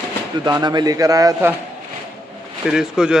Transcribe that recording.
जो दाना मैं लेकर आया था। फिर इसको जो